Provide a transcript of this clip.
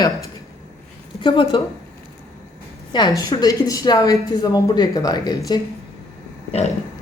Yaptık. Kapatalım. Yani şurada iki diş ilave ettiği zaman buraya kadar gelecek. Yani.